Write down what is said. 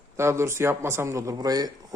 Daha doğrusu yapmasam da olur. Burayı.